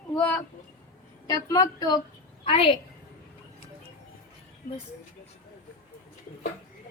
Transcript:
व टकमक टोक आहे. बस.